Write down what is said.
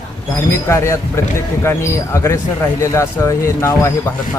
धार्मिक कार्यात प्रत्येक ठिकाणी अग्रेसर राहिलेलं असं हे नाव आहे भारत.